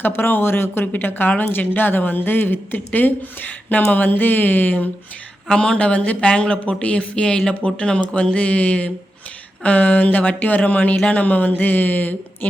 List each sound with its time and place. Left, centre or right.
0.0 s speech: left
5.5 s speech: centre; by 12.5 s left